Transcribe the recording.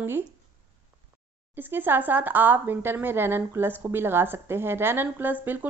इसके साथ साथ आप विंटर में रेननकुलस को भी लगा सकते हैं। रेननकुलस बिल्कुल